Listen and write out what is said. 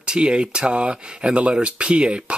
T-A, ta, and the letters P-A,